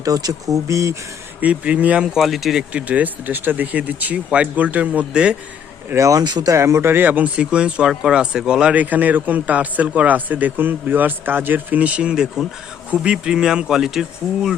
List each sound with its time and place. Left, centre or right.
0.5 s speech: right
1.4 s speech: right
2.0 s speech: centre
2.7 s speech: right
6.0 s speech: right
6.9 s speech: right
7.5 s speech: centre
8.7 s speech: right; by 14.5 s centre